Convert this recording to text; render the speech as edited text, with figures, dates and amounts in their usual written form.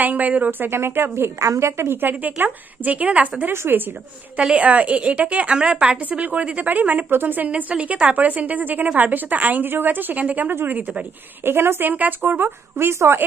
Lying by the road side. আমরা একটা ভিখারি দেখলাম যে কিনা রাস্তার ধারে শুয়েছিল। তাহলে এটাকে আমরা পার্টিসিপল করে দিতে পারি, মানে প্রথম সেন্টেন্সটা লিখে তারপরে সেন্টেন্সে যেখানে ভার্বের সাথে আইএনজি যোগ আছে সেখান থেকে আমরা জুড়ে দিতে পারি। এখানেও সেম কাজ করব। We saw a